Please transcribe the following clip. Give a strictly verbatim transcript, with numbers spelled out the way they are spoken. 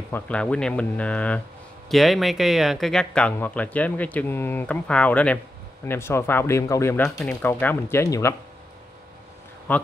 Hoặc là quý anh em mình chế mấy cái cái gác cần, hoặc là chế mấy cái chân cắm phao đó anh em. Anh em soi phao đêm câu đêm đó, anh em câu cá mình chế nhiều lắm. Họ.